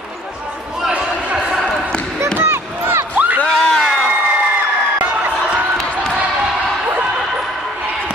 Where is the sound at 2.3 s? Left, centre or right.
Right.